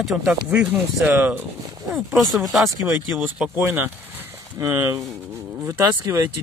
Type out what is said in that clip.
Он так выгнулся, ну, просто вытаскиваете его спокойно, вытаскиваете.